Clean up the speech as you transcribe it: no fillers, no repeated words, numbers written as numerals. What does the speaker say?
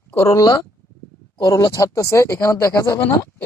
করলা করলা ছাড়তেছে, এখানে দেখা যাবে না।